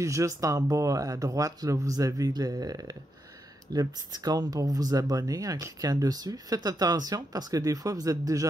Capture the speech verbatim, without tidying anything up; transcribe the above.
Juste en bas à droite, là, vous avez le, le petit icône pour vous abonner en cliquant dessus. Faites attention parce que des fois, vous êtes déjà